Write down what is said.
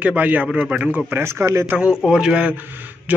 के बाद यहाँ पर मैं बटन को प्रेस कर लेता हूँ और जो है जो।